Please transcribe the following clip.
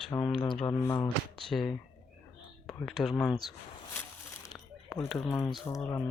রান্না হচ্ছে পোল্ট্রির মাংস। পোল্ট্রির মাংস রান্না।